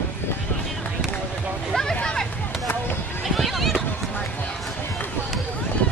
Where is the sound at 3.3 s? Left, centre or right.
Centre.